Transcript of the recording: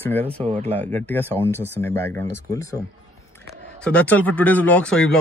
కదా, సో అట్లా గట్టిగా సౌండ్స్ వస్తున్నాయి బ్యాక్గ్రౌండ్లో school. So that's all for today's vlog. So ఈ వ్లాగ్.